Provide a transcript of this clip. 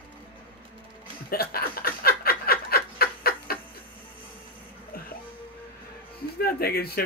She's not taking shit.